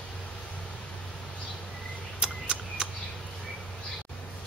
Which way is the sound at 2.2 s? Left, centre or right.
Right.